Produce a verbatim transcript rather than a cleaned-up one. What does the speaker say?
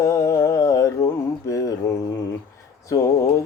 அரும் பெரும் சோதி.